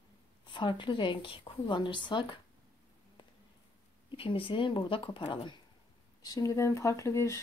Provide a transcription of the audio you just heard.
Farklı renk kullanırsak ipimizi burada koparalım. Şimdi ben farklı bir